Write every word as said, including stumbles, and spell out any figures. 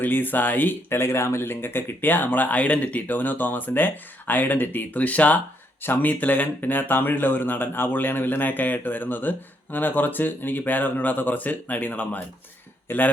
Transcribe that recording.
റിലീസായി. ടെലഗ്രാമിൽ ലിങ്കൊക്കെ കിട്ടിയ നമ്മളെ ഐഡന്റിറ്റി, ടൊവിനോ തോമസിന്റെ ഐഡന്റിറ്റി, തൃഷ, ഷമ്മി തിലകൻ, പിന്നെ തമിഴിലെ ഒരു നടൻ, ആ പുള്ളിയാണ് വില്ലനൊക്കെ ആയിട്ട് വരുന്നത്. അങ്ങനെ കുറച്ച് എനിക്ക് പേരറിഞ്ഞൂടാത്ത കുറച്ച് നടീനടന്മാർ എല്ലാവരും.